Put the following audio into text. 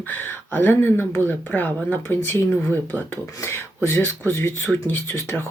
але не набули права на пенсійну виплату у зв'язку з відсутністю страхового.